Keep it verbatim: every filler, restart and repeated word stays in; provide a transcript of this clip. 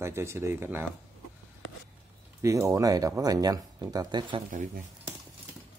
Ta chơi xê đê cách nào? Riêng ổ này đọc rất là nhanh, chúng ta test phát ta biết ngay.